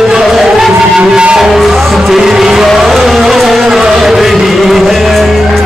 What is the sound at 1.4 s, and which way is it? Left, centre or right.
Music, centre.